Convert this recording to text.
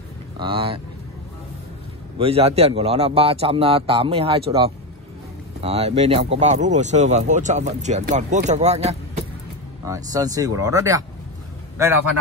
Đấy. Với giá tiền của nó là 382 triệu đồng. Đấy, bên em có bao rút hồ sơ và hỗ trợ vận chuyển toàn quốc cho các bác nhé. Đấy, sơn si của nó rất đẹp. Đây là phần.